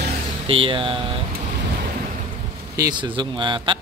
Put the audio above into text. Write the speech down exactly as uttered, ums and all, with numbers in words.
Thì khi sử dụng tắt.